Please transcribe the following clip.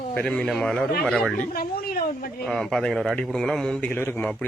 பெருமினமான ஒரு மரவள்ளி. பார்த்தீங்கன்னா ஒரு அடி பிடுங்கினா 3 கிலோ இருக்கும். அப்படி.